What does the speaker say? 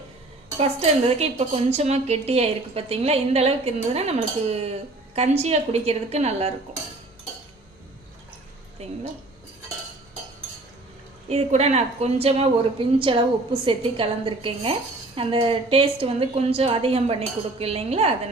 First இருந்ததுக்கு இப்போ கொஞ்சமாக கெட்டியாக இருக்குது பார்த்தீங்களா. இந்த அளவுக்கு இருந்ததுன்னா நம்மளுக்கு கஞ்சியாக குடிக்கிறதுக்கு நல்லாயிருக்கும் பார்த்தீங்களா. இது கூட நான் கொஞ்சமாக ஒரு பிஞ்சளவு உப்பு சேர்த்து கலந்துருக்கேங்க. அந்த டேஸ்ட் வந்து கொஞ்சம் அதிகம் பண்ணி கொடுக்கும் இல்லைங்களா.